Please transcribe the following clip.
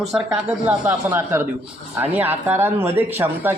कागदला आता आपण आकार देऊ आणि आकारांमध्ये क्षमता.